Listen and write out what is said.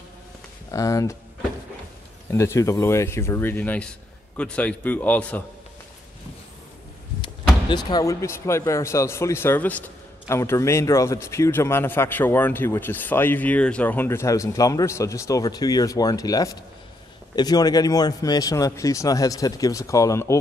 And in the 2008 you have a really nice good sized boot also. This car will be supplied by ourselves fully serviced and with the remainder of its Peugeot manufacturer warranty, which is 5 years or 100,000 kilometers, so just over 2 years warranty left. If you want to get any more information on it, please do not hesitate to give us a call on